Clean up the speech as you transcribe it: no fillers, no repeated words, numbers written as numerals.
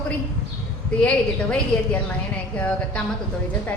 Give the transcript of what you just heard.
છોકરી તો એ આવી હતી તો વહી ગઈ અત્યારમાં, એને કામ હતું તો એ જતા.